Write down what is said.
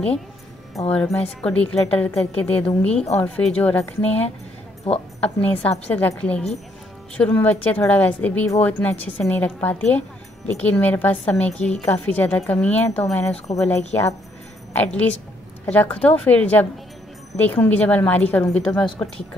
और मैं इसको डिक्लटर करके दे दूँगी और फिर जो रखने हैं वो अपने हिसाब से रख लेगी। शुरू में बच्चे थोड़ा वैसे भी वो इतना अच्छे से नहीं रख पाती है, लेकिन मेरे पास समय की काफ़ी ज़्यादा कमी है, तो मैंने उसको बोला कि आप एटलीस्ट रख दो, फिर जब देखूँगी, जब अलमारी करूँगी तो मैं उसको ठीक कर।